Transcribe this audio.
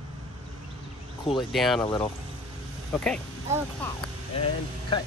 Cool it down a little. Okay. Okay. And cut.